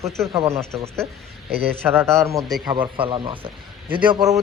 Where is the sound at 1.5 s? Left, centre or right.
Right.